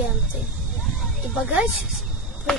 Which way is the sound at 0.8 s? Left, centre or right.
Centre.